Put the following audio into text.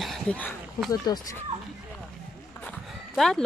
ཁོང་ཚོ་ཏོག་ཙམ། ད།